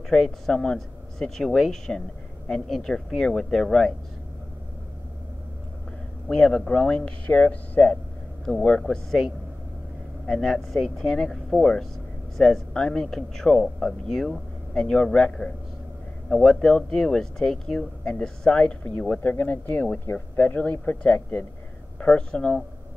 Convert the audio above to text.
Someone's situation and interfere with their rights. We have a growing sheriff set who work with Satan, and that satanic force says, I'm in control of you and your records. And what they'll do is take you and decide for you what they're going to do with your federally protected personal